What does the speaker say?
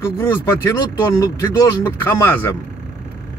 Груз потянуть, то, ну, ты должен быть КамАЗом.